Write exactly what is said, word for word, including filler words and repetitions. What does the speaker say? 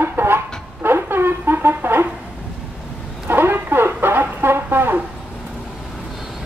すが、電車が通過します。しばらくお待ちください。